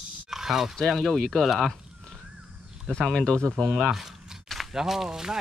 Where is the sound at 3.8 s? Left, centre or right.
Centre.